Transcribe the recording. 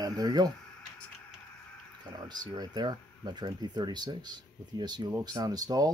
And there you go. Kind of hard to see right there. Metra MP36 with ESU LokSound installed.